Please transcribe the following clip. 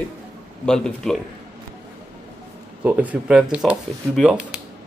Bulb is glowing. So if you press this off, it will be off.